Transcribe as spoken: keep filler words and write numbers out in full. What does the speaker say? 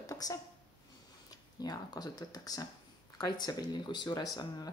Ja kasutatakse. Kaitsepillil kusjuures on.